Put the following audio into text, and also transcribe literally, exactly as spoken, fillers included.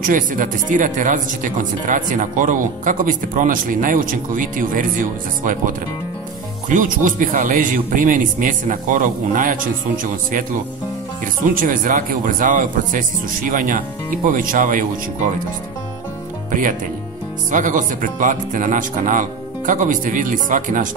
Se da testirate različite koncentracije na korovu kako biste pronašli najučinkovitiju verziju za svoje potrebe. Ključ uspjeha leži u primjeni smjese na korov u najjačem sunčevom svjetlu, jer sunčeve zrake ubrzavaju proces isušivanja i povećavaju učinkovitost. Prijatelji, svakako se pretplatite na naš kanal kako biste vidjeli svaki naš